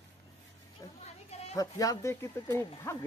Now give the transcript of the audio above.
हथियार देख के तो कहीं भाग।